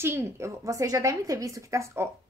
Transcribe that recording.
Vocês já devem ter visto que tá, ó,